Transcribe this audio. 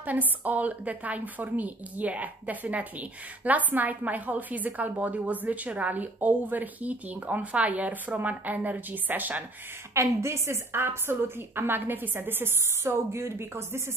Happens all the time for me. Yeah, definitely. Last night, my whole physical body was literally overheating on fire from an energy session. And this is absolutely magnificent. This is so good because this is